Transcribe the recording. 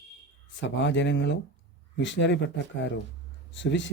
സഭാജനങ്ങളോ missionary പട്ടക്കാരോ.